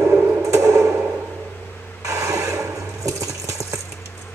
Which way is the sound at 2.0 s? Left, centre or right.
Right.